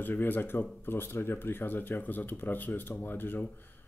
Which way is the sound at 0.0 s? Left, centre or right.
Left.